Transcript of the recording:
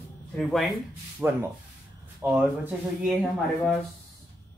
3.1 मोल। और बच्चे जो ये है हमारे पास।